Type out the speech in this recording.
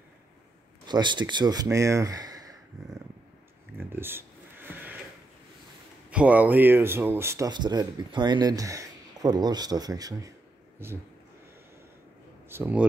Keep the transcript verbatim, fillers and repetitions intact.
Plastics off now. Um, got this pile here is all the stuff that had to be painted. Quite a lot of stuff actually. There's a, some wood.